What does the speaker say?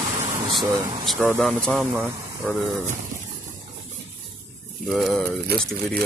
Just scroll down the timeline or the list of videos.